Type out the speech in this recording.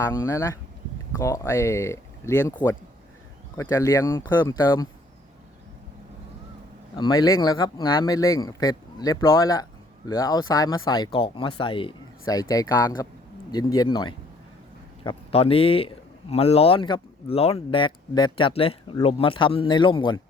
งนะ ก็ไอเลี้ยงขวด ก็จะเลี้ยงเพิ่มเติม ไม่เร่งแล้วครับ งานไม่เร่งเสร็จเรียบร้อยแล้ว เหลือเอาทรายมาใส่กอกมาใส่ใจกลางครับ เย็นๆหน่อย ครับตอนนี้มันร้อนครับ ร้อนแดดแดดจัดเลยหลบมาทำในร่มก่อน